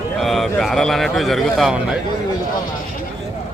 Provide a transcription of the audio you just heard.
బేరాలు అనేటివి జరుగుతూ ఉన్నాయి.